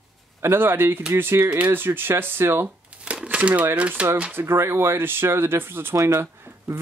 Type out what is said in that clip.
Another idea you could use here is your chest seal simulator. So it's a great way to show the difference between a